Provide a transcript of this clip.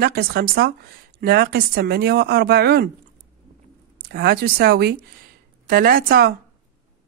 ناقص 5 ناقص 48 ها تساوي 3.